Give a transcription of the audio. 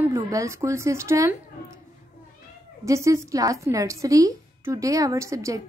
Bluebell School System. This is class nursery. Today our subject